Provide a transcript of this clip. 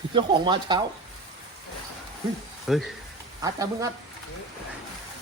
เจ้าของมาเช้า เฮ้ย อัดแต่มึงอัด